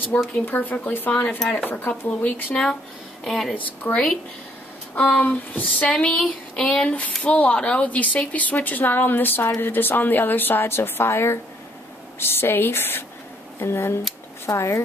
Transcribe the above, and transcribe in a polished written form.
It's working perfectly fine. I've had it for a couple of weeks now, and it's great. Semi and full auto. The safety switch is not on this side, it is on the other side, so fire, safe, and then fire.